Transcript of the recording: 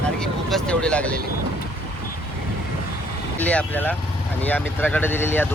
कारण की भूकच तेवढी लागलेली दिली आपल्याला आणि या मित्राकडे दिलेली या.